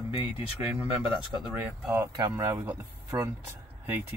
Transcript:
Media screen, remember that's got the rear park camera, we've got the front heated